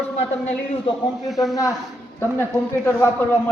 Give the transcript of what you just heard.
કોર્સમાં તમને લીધું તો કોમ્પ્યુટરના તમને કોમ્પ્યુટર વાપરવા.